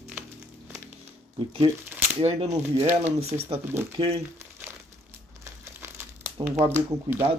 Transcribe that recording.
Porque eu ainda não vi ela, não sei se tá tudo ok. Então vou abrir com cuidado.